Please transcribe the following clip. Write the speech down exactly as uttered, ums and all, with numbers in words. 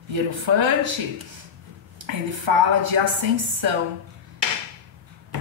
Hierofante, ele fala de ascensão.